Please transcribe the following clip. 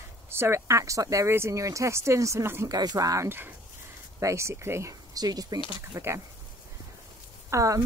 So it acts like there is in your intestines, so nothing goes round, basically. So you just bring it back up again.